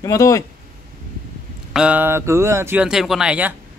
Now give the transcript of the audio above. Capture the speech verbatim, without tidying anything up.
Nhưng mà thôi, à, cứ thi ân thêm con này nhá.